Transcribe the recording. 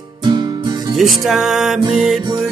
And this time it would.